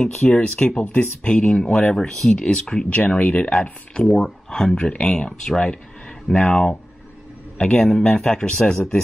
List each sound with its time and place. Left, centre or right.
0.0 s speech: centre
3.6 s speech: centre